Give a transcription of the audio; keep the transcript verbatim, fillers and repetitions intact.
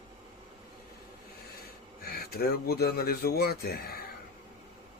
Треба буде аналізувати.